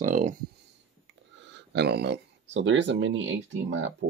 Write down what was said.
So, I don't know. So there is a mini HDMI port.